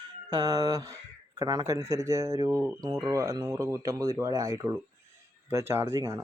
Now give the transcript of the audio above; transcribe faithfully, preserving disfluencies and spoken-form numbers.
കണക്കനുസരിച്ച് ഒരു നൂറ് രൂപ, നൂറ് നൂറ്റമ്പത് രൂപയുടെ ആയിട്ടുള്ളൂ. ഇപ്പോൾ ചാർജിങ്ങാണ്.